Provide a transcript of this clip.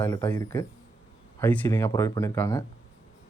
டாய்லெட்டாக இருக்குது. High சீலிங்காக provide பண்ணியிருக்காங்க.